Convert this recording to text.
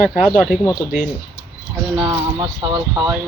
খাওয়া দাওয়া ঠিক মতো দিন। আরে না, আমার সওয়াল খাওয়াই।